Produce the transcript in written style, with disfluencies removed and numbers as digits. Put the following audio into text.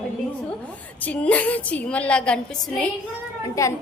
Buildings చిన్నగా చీమల్లాగా కనిపిస్తున్నాయి. అంటే.